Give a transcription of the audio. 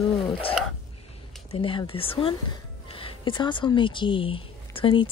Then they have this one. It's also Mickey. 22.